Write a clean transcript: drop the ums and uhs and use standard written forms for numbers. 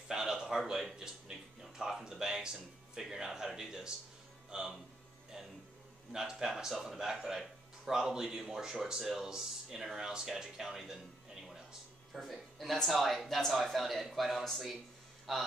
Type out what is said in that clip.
Found out the hard way, just talking to the banks and figuring out how to do this. And not to pat myself on the back, but I probably do more short sales in and around Skagit County than anyone else. Perfect. And that's how I found Ed, quite honestly.